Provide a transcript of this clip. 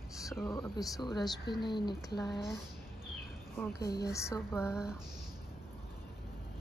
सो अभी सूरज भी नहीं निकला है, हो गई है सुबह।